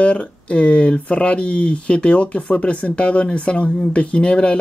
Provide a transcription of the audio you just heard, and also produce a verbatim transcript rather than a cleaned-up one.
El Ferrari G T O que fue presentado en el Salón de Ginebra el